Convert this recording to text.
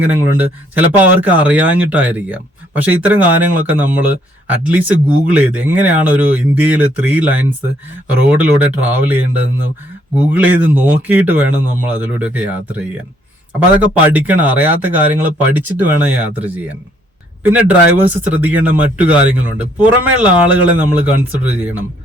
ലംഘനങ്ങളുണ്ട്. ചിലപ്പോൾ അവർക്ക് അറിയാഞ്ഞിട്ടായിരിക്കാം. പക്ഷെ ഇത്തരം കാര്യങ്ങളൊക്കെ നമ്മൾ അറ്റ്ലീസ്റ്റ് ഗൂഗിൾ ചെയ്ത് എങ്ങനെയാണ് ഒരു ഇന്ത്യയിൽ 3 ലൈൻസ് റോഡിലൂടെ ട്രാവൽ ചെയ്യേണ്ടതെന്ന് ഗൂഗിൾ ചെയ്ത് നോക്കിയിട്ട് വേണം നമ്മൾ അതിലൂടെയൊക്കെ യാത്ര ചെയ്യാൻ. അപ്പൊ അതൊക്കെ പഠിക്കണം, അറിയാത്ത കാര്യങ്ങൾ പഠിച്ചിട്ട് വേണം യാത്ര ചെയ്യാൻ. പിന്നെ ഡ്രൈവേഴ്സ് ശ്രദ്ധിക്കേണ്ട മറ്റു കാര്യങ്ങളുണ്ട്. പുറമേയുള്ള ആളുകളെ നമ്മൾ കൺസിഡർ ചെയ്യണം.